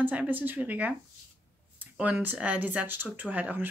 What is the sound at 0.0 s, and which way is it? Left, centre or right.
Speech, right.